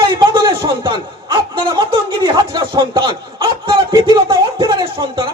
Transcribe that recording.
এই বাদলের সন্তান, আপনারা মাতঙ্গিনী হাজরার সন্তান, আপনারা প্রীতিলতা ওয়াদ্দেদারের সন্তান।